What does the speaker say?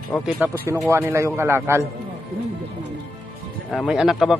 Okay, tapos kinukuha nila yung kalakal. May anak ka ba?